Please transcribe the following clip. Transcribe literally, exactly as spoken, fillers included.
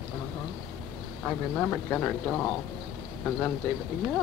Uh-huh. I remembered Gunnar Dahl, and then David. Yeah.